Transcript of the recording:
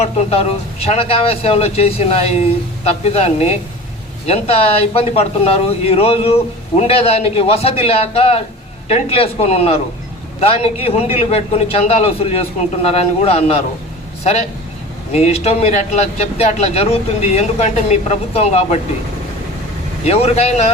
పడుతుంటారు. క్షణకావేశంలో చేసిన ఈ తప్పిదాన్ని ఎంత ఇబ్బంది పడుతున్నారు. ఈరోజు ఉండేదానికి వసతి లేక టెంట్లు వేసుకొని ఉన్నారు. దానికి హుండీలు పెట్టుకుని చందాలు వసూలు చేసుకుంటున్నారని కూడా అన్నారు. సరే, మీ ఇష్టం, మీరు ఎట్లా చెప్తే అట్లా జరుగుతుంది. ఎందుకంటే మీ ప్రభుత్వం కాబట్టి. ఎవరికైనా.